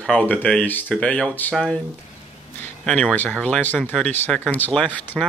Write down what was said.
How the day is today outside. Anyways, I have less than 30 seconds left now.